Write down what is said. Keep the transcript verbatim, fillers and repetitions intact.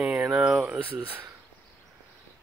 You know, this is.